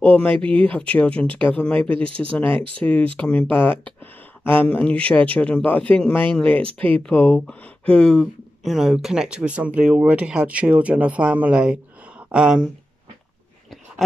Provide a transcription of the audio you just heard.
Or maybe you have children together. Maybe this is an ex who's coming back, and you share children. But I think mainly it's people who, you know, connected with somebody, already had children, a family.